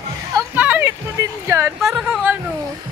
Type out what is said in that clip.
Ang pangit mo din dyan. Para kang ano.